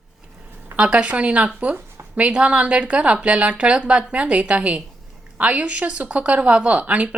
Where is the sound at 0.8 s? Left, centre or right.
Right.